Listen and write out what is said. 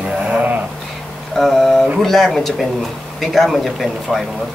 รุ่นแรกมันจะเป็นปิกอัพมันจะเป็น Floyd Rose.